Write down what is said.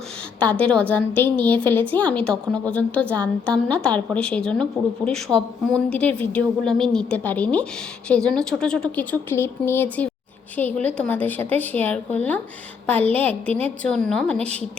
তাদের অজান্তেই নিয়ে ফেলেছি, আমি তখনও পর্যন্ত জানতাম না। তারপরে সেই জন্য পুরোপুরি সব মন্দিরের ভিডিওগুলো আমি নিতে পারিনি, সেই জন্য ছোটো ছোটো কিছু ক্লিপ নিয়েছি, সেইগুলো তোমাদের সাথে শেয়ার করলাম। পারলে একদিনের জন্য মানে শীতে।